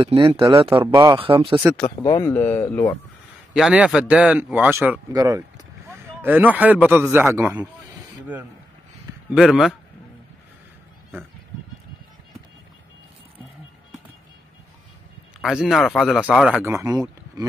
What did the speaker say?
2 3 4 5 6 حضان لورا، يعني هي فدان و10 جراريد. نوع إيه البطاطس دي يا حاج محمود؟ بيرما. عايزين نعرف عدد الأسعار يا حاج محمود.